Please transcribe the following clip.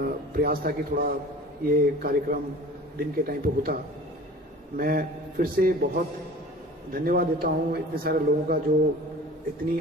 प्रयास था कि थोड़ा ये कार्यक्रम दिन के टाइम पर होता। मैं फिर से बहुत धन्यवाद देता हूँ इतने सारे लोगों का जो इतनी।